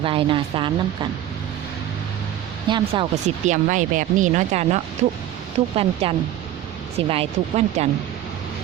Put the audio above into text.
ไหว้หน้าศาลนำกัน ยามเช้าก็สิเตรียมไว้แบบนี้เนาะจ้าเนาะทุกวันจันทร์ สิไหว้ทุกวันจันทร์